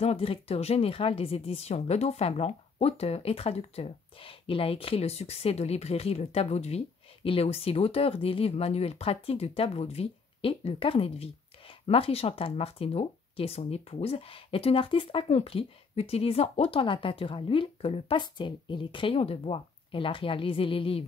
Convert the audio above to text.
Directeur général des éditions Le Dauphin Blanc, auteur et traducteur. Il a écrit le succès de librairie Le Tableau de vie. Il est aussi l'auteur des livres manuels pratiques du tableau de vie et Le carnet de vie. Marie-Chantal Martineau, qui est son épouse, est une artiste accomplie, utilisant autant la peinture à l'huile que le pastel et les crayons de bois. Elle a réalisé les livres.